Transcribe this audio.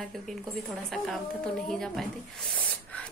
क्योंकि इनको भी थोड़ा सा काम था तो नहीं जा पाए थे।